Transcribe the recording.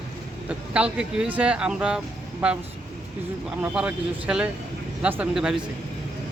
তো কালকে কী হয়েছে, আমরা বা কিছু আমরা পাড়ার কিছু ছেলে রাস্তার মধ্যে ভাবিছে।